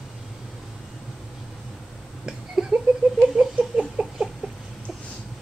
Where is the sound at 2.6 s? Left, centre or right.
Centre.